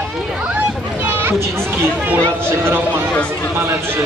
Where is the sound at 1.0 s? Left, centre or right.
Right.